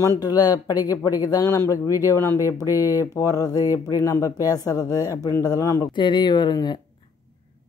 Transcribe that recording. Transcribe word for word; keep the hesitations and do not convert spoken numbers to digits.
கமெண்ட்டில் படிக்க படிக்க தாங்க நம்மளுக்கு வீடியோவை நம்ம எப்படி போடுறது, எப்படி நம்ம பேசுகிறது அப்படின்றதெல்லாம் நம்மளுக்கு தெரிய வருங்க.